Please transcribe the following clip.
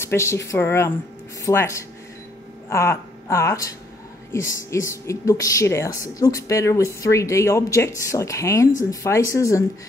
Especially for flat art. It looks shithouse. It looks better with 3D objects like hands and faces and